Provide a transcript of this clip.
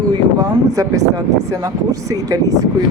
Вам записатися на курси італійської.